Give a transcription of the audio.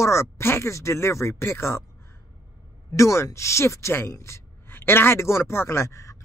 Order a package delivery pickup doing shift change. And I had to go in the parking lot.